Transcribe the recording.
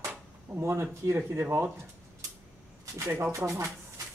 o monotiro aqui de volta e pegar o Promax.